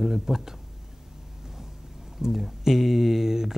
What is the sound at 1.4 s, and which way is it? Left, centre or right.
Vehicle, centre.